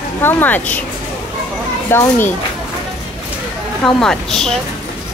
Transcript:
How much? Downy. How much?